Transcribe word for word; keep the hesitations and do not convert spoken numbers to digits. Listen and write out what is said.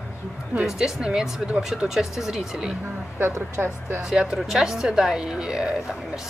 То, естественно, имеется в виду вообще-то участие зрителей. Театр участия. Театр участия, да, и э, там.